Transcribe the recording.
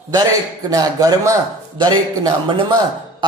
દરેકના ઘરમાં, દરેકના મનમાં.